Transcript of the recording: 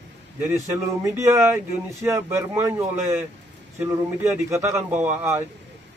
Jadi seluruh media Indonesia bermain oleh seluruh media dikatakan bahwa.